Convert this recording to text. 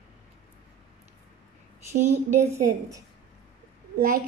She doesn't like.